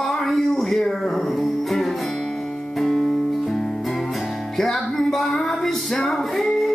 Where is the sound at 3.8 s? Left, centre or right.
Centre.